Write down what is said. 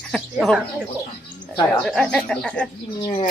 ใช่เหรอ